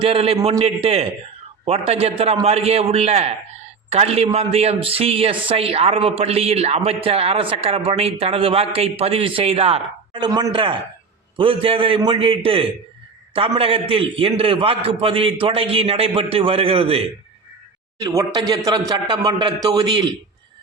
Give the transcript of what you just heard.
தேர்தலை முன்னிட்டு ஒட்டன்சத்திரம் அருகே உள்ள கள்ளிமந்தயம் CSI ஆரம்ப பள்ளியில் அமைச்சர் அரசக்கரபாணி தனது வாக்கை பதிவு செய்தார். நாடாளுமன்ற பொதுத் தேர்தலை முன்னிட்டு தமிழகத்தில் இன்று வாக்குப்பதிவு தொடங்கி நடைபெற்று வருகிறது. ஒட்டன்சத்திரம் சட்டமன்ற தொகுதியில்.